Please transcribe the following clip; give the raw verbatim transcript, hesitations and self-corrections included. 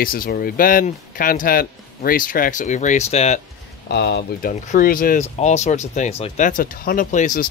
Places where we've been, content, racetracks that we've raced at, uh, we've done cruises, all sorts of things. Like, that's a ton of places.